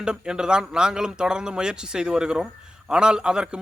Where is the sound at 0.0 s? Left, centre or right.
Right.